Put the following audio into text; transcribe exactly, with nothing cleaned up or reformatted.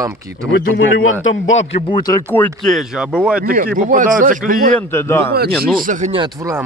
Рамки и тому Вы думали, подобное. Вам там бабки будут рекой течь, а бывают такие Нет, бывает, попадаются знаешь, бывает- клиенты, да. Не, Бывает, жизнь ну- загоняет в рамки.